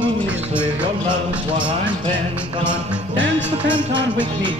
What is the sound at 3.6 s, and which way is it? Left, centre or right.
Music, centre.